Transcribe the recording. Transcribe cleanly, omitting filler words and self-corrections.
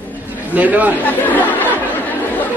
Tunaelewana?